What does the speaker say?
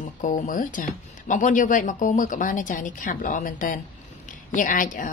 មកគោមើលចាបងប្អូនយកវែកមកគោមើលក៏បានដែរចានេះខាប់ល្អមែនតើយើងអាច។